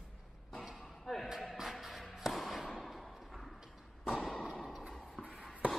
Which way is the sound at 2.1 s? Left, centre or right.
Centre.